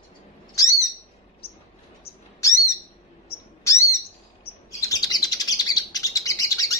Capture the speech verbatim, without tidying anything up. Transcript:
(no speech)